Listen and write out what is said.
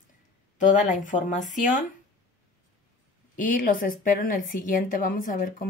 Toda la información. Y los espero en el siguiente. Vamos a ver cómo.